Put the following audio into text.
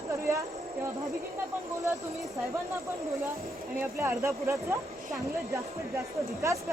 करूया. तेव्हा भाभीजींना पण बोला, तुम्ही साहेबांना पण बोला आणि आपल्या अर्धापुराचा चांगलं जास्तीत जास्त विकास.